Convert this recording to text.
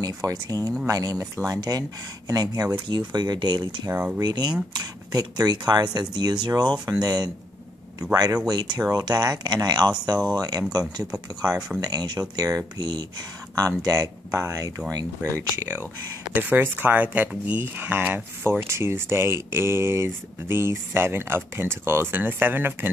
2014. My name is London, and I'm here with you for your daily tarot reading. I picked three cards as usual from the Rider-Waite Tarot deck, and I also am going to pick a card from the Angel Therapy deck by Doreen Virtue. The first card that we have for Tuesday is the Seven of Pentacles, and the Seven of Pentacles